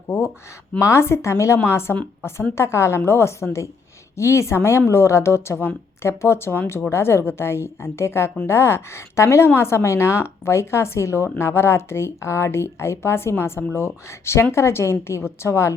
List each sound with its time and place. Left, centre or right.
0.8 s a woman's voice: left